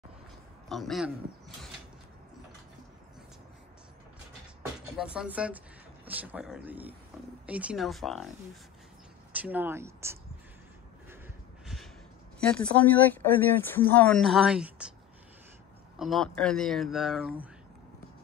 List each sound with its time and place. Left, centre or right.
0.7 s speech: centre
4.9 s speech: centre
9.3 s speech: centre
11.6 s a sound: centre
12.4 s speech: centre
16.0 s speech: centre